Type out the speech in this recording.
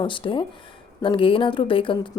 ಅಷ್ಟೇ, ನನಗೆ ಏನಾದರೂ ಬೇಕಂತ.